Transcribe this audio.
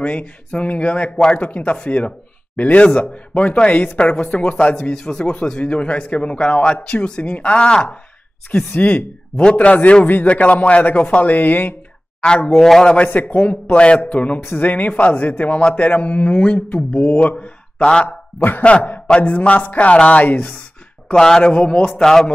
Hein? Se não me engano é quarta ou quinta-feira. Beleza? Bom, então é isso. Espero que vocês tenham gostado desse vídeo. Se você gostou desse vídeo, já inscreva no canal, ative o sininho. Ah, esqueci! Vou trazer o vídeo daquela moeda que eu falei, hein? Agora vai ser completo. Não precisei nem fazer. Tem uma matéria muito boa, tá? Para desmascarar isso. Claro, eu vou mostrar.